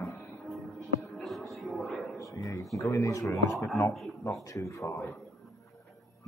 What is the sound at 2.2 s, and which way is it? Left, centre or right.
Speech, left.